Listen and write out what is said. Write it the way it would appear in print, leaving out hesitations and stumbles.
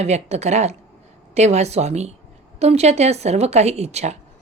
व्यक्त कराल तेव्हा स्वामी तुमच्या त्या सर्व काही इच्छा.